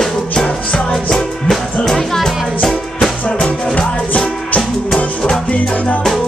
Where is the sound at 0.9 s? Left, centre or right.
Centre.